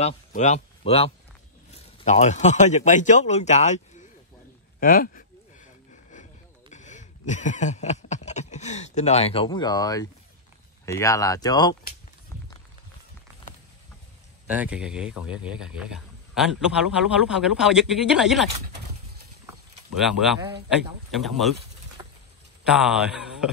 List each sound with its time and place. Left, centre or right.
0.0 s a man's voice: left
6.7 s a sound: left
10.9 s speech: centre
14.5 s speech: centre
20.0 s speech: centre
22.6 s speech: centre